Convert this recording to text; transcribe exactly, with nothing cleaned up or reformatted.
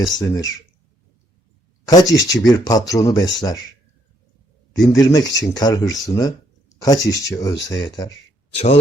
Beslenir? Kaç işçi bir patronu besler? Dindirmek için kâr hırsını kaç işçi ölse yeter?